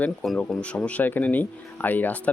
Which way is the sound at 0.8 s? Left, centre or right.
Left.